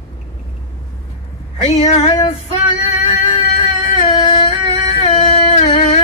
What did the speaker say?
حي على الصلاة.